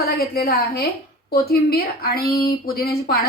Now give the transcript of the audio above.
घेतलेला आहे, कोथिंबीर आणि पुदिन्याची पानं.